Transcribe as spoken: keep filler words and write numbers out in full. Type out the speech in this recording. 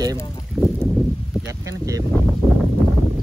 Chìm. Dạch cái nó chìm.